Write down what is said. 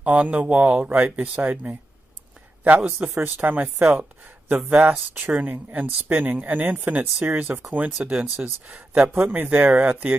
On the wall right beside me. That was the first time I felt the vast churning and spinning and infinite series of coincidences that put me there at the